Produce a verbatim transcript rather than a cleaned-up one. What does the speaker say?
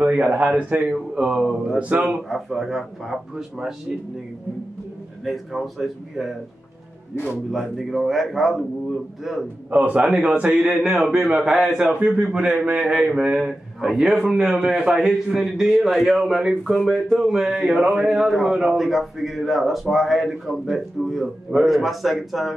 You got the hottest tape of the summer. I feel like I, I push my shit, nigga. We, the next conversation we have, you gonna be like, nigga, don't act Hollywood, I'm telling you. Oh, so I nigga gonna tell you that now, big man. I had to tell a few people that, man, hey, man, a year from now, man, if I hit you in the D M, like, yo, man, I need to come back through, man. Yo, don't hate Hollywood I think I figured it out. That's why I had to come back through here. It's my second time.